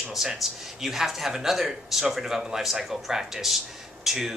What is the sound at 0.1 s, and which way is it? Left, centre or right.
Speech, centre.